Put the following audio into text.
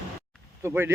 તો ભાઈ.